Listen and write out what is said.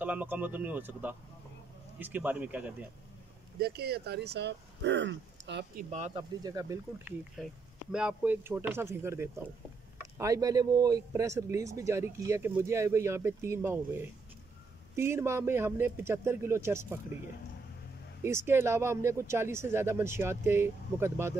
कला मकम्मल तो नहीं हो सकता। इसके बारे में क्या कहते हैं आप? देखिए अतारी साहब, आपकी बात अपनी जगह बिल्कुल ठीक है। मैं आपको एक छोटा सा फिगर देता हूँ। आज मैंने वो एक प्रेस रिलीज़ भी जारी की है कि मुझे आए हुए यहाँ पे 3 माह हुए हैं। 3 माह में हमने 75 किलो चरस पकड़ी है। इसके अलावा हमने कुछ 40 से ज़्यादा मंशियात के मुकदमा।